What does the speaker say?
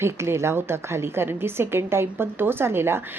फेकलेला होता खाली, कारण की सेकंड टाईम पण तोच आलेला.